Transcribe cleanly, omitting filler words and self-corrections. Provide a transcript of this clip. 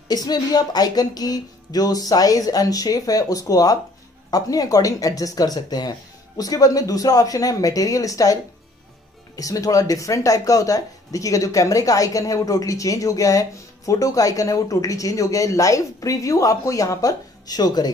इसमें भी आप आइकन की जो size and shape है उसको आप अपने अकॉर्डिंग एडजस्ट कर सकते हैं। उसके बाद में दूसरा ऑप्शन है मटेरियल स्टाइल। इसमें थोड़ा डिफरेंट टाइप का होता है। देखिएगा जो कैमरे का आइकन है वो टोटली चेंज हो गया है, फोटो का आइकन है वो टोटली चेंज हो गया है। लाइव प्रीव्यू आपको यहाँ पर शो करेगा।